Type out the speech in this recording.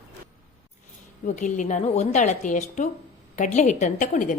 ಇವಾಗ ಇಲ್ಲಿ ನಾನು ಒಂದು ಅಳತೆಯಷ್ಟು ಕಡಲೆ ಹಿಟ್ಟನ್ನು ತಗೊಂಡಿದ್ದೇನೆ.